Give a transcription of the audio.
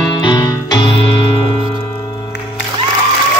First.